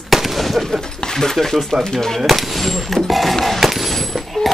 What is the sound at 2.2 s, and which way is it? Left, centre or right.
Speech, centre.